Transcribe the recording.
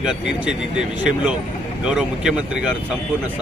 తీర్చిదిద్దే విషయంలో గౌరవ ముఖ్యమంత్రి గారు సంపూర్ణ.